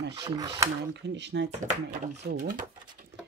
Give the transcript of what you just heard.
Maschine schneiden können. Ich schneide es jetzt mal eben so.